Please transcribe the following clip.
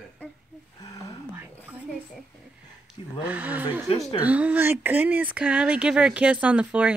Oh my goodness. She loves her big sister. Oh my goodness, Kylie. Give her a kiss on the forehead.